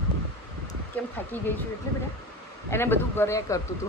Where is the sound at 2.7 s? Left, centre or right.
Centre.